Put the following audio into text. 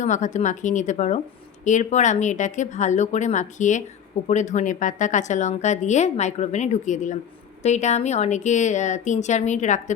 মাখিয়ে নিতে পারো। এরপর আমি এটাকে ভালো করে মাখিয়ে উপরে ধনে পাতা, কাঁচা লঙ্কা দিয়ে মাইক্রোওভেনে ঢুকিয়ে দিলাম। তো এটা আমি অনেকে 3-4 মিনিট রাখতে।